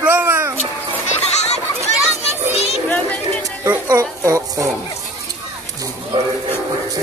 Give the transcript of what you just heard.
Diploma. Oh, oh, oh, oh.